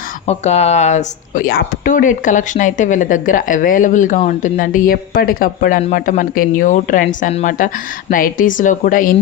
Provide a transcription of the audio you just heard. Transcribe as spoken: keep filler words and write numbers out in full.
ఒక up to date collection అయితే వీళ్ళ దగ్గర అవైలబుల్గా ఉంటుందండి. ఎప్పటికప్పుడు అనమాట మనకి న్యూ ట్రెండ్స్ అనమాట. నైటీస్లో కూడా.